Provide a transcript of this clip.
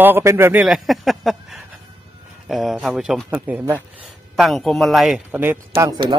ก็เป็นแบบนี้แหละ ท่านผู้ชม เห็นไหม ตั้งพวงมาลัยตอนนี้ตั้งเสร็จแล้ว